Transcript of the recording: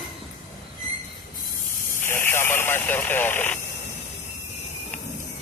Chamando Marcelo Teófilo.